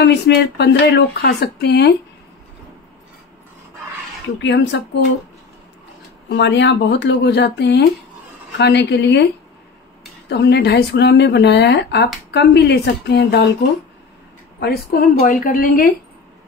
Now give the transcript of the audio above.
हम इसमें 15 लोग खा सकते हैं, क्योंकि हम सबको, हमारे यहाँ बहुत लोग हो जाते हैं खाने के लिए। तो हमने 250 ग्राम में बनाया है, आप कम भी ले सकते हैं दाल को। और इसको हम बॉईल कर लेंगे।